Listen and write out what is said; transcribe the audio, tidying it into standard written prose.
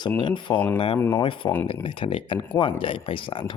สมือนฟองน้ำน้อยฟองหนึ่งในทะเลอันกว้างใหญ่ไพศาลเท่า